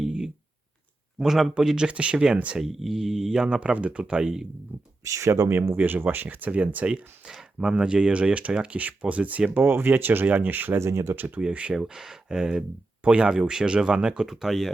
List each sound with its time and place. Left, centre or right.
0.0 s a sound: centre
1.2 s speech: centre
2.6 s speech: centre
3.6 s speech: right
5.0 s speech: right
5.7 s speech: right
6.3 s speech: right
6.8 s speech: centre
9.6 s speech: right
10.8 s speech: right
11.1 s speech: right
11.3 s speech: right
11.9 s speech: centre
14.3 s speech: centre